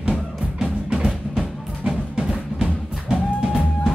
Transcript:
(no speech)